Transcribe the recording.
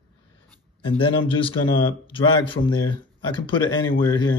And then I'm just gonna drag from there. I can put it anywhere here.